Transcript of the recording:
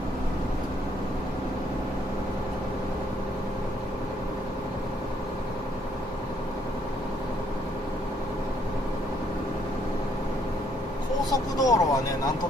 高速道路はね、なんと